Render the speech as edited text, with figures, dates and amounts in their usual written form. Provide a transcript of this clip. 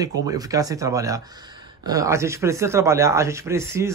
Tem como eu ficar sem trabalhar. A gente precisa trabalhar, a gente precisa.